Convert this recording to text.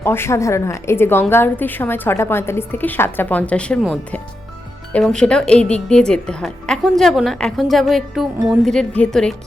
অসাধারণ হয়। এই যে গঙ্গা আরতির সময় 6:45 থেকে 7:50-এর মধ্যে, এবং সেটাও এই দিক দিয়ে যেতে হয়। এখন যাব না, এখন যাব একটু মন্দিরের ভেতরে।